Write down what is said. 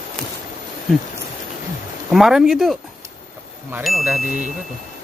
Kemarin gitu. Kemarin udah di itu tuh.